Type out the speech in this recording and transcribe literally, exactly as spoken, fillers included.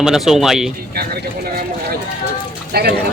Naman ang sungay. Ayan.